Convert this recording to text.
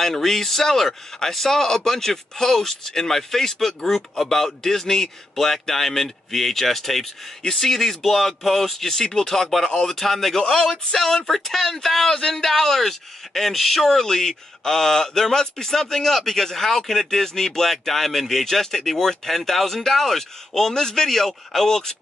Reseller. I saw a bunch of posts in my Facebook group about Disney Black Diamond VHS tapes. You see these blog posts, you see people talk about it all the time. They go, oh, it's selling for $10,000! And surely there must be something up, because how can a Disney Black Diamond VHS tape be worth $10,000? Well, in this video, I will explain.